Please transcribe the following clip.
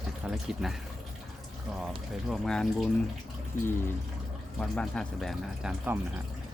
ติดภารกิจนะ ก็ไปร่วมงานบุญที่ วัดบ้านท่าสะแบงนะอาจารย์ต้อมนะฮะ